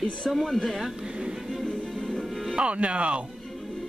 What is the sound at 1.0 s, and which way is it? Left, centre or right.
Vehicle, right.